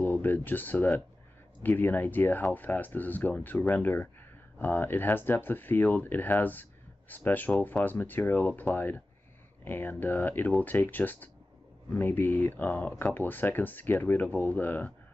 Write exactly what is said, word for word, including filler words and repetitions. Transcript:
Little bit just so that give you an idea how fast this is going to render. Uh, it has depth of field, it has special fuzz material applied, and uh, it will take just maybe uh, a couple of seconds to get rid of all the